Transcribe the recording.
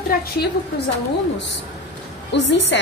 Atrativo para os alunos os insetos.